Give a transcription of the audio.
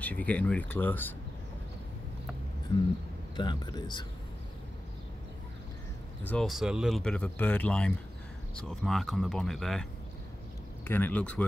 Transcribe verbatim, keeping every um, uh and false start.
If you're getting really close, and that bit is. There's also a little bit of a birdlime sort of mark on the bonnet there. Again, it looks working.